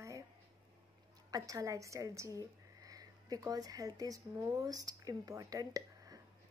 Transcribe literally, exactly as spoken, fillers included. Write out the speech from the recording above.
अच्छा लाइफस्टाइल जिए, because health is most important.